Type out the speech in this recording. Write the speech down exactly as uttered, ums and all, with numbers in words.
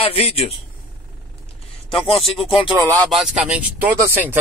Vídeos. Então consigo controlar basicamente toda a central.